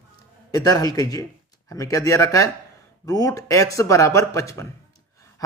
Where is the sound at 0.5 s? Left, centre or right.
Centre.